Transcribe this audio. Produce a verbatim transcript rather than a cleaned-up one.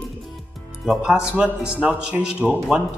Your password is now changed to one.